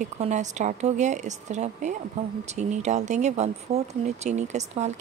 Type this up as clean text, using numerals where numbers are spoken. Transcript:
Thick होना start हो गया इस तरह पे। अब हम चीनी डाल देंगे। 1/4 हमने चीनी का इस्तेमाल।